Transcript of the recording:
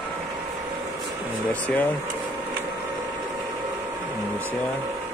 Inversión. Inversión.